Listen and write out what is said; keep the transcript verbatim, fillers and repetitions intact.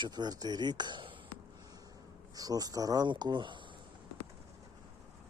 Четвертий рік, шоста ранку.